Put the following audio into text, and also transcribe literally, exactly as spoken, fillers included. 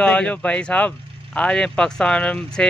आ जाओ भाई साहब, आ जाए पाकिस्तान से।